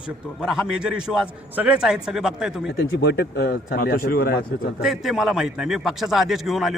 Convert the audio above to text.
शकतो. बरं, हा मेजर इश्यू आज सगळेच आहेत, सगळे बघताय तुम्ही. त्यांची बैठक चालली आहे, मातोश्रीवर आहे. मातोश्री चालतं. ते मला माहीत नाही. मी पक्षाचा आदेश घेऊन आलो.